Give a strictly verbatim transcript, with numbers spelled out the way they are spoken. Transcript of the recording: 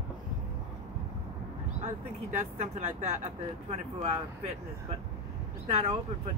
I think he does something like that at the twenty-four hour fitness, but it's not open for